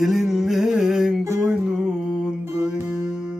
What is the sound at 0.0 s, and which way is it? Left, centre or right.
Music, centre.